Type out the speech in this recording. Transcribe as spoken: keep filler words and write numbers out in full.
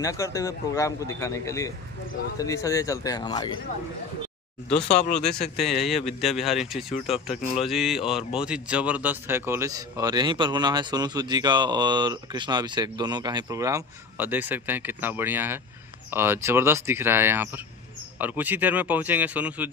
न करते हुए प्रोग्राम को दिखाने के लिए। तो चलिए चलिए चलते हैं हम आगे। दोस्तों आप लोग देख सकते हैं यही है Vidya Vihar institute of technology और बहुत ही ज़बरदस्त है कॉलेज। और यहीं पर होना है सोनू सूद जी का और कृष्णा अभिषेक दोनों का ही प्रोग्राम। और देख सकते हैं कितना बढ़िया है और ज़बरदस्त दिख रहा है यहाँ पर। और कुछ ही देर में पहुँचेंगे सोनू सूद।